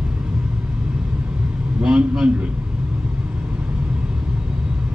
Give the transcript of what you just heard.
100.